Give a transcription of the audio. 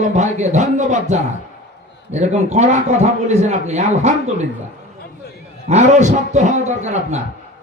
ভাইকে ধন্যবাদ জানাই, এরকম কড়া কথা বলেছেন আপনি, আলহামদুলিল্লাহ। আরো শক্ত হওয়া দরকার আপনার।